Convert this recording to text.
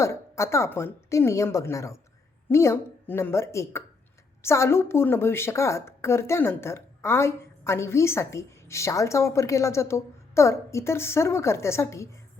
तर आता आपण ते नियम बघणार आहोत. नियम नंबर 1, चालू पूर्ण भविष्यकाळात कर्त्यानंतर आय आणि वीसाठी शालचा वापर केला जातो, तर इतर सर्व कर्त्यासाठी.